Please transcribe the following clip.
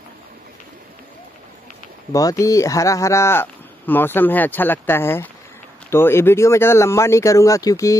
बहुत ही हरा हरा मौसम है, अच्छा लगता है। तो ये वीडियो मैं ज़्यादा लंबा नहीं करूँगा क्योंकि।